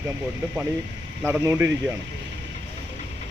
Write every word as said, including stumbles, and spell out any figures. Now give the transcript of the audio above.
പോയിട്ടുണ്ട്. പണി നടന്നുകൊണ്ടിരിക്കുകയാണ്.